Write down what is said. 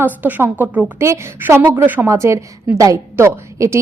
স্বাস্থ্য সংকট রুখতে সমগ্র সমাজের দায়িত্ব। এটি।